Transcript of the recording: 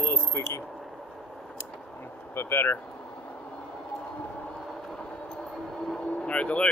A little squeaky, but better. All right, the